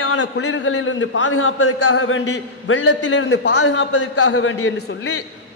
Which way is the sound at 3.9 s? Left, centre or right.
Left.